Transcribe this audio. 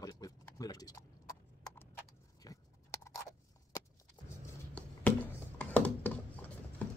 With limited expertise. Okay.